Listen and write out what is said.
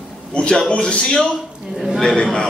Uchaguzi sio lele mama.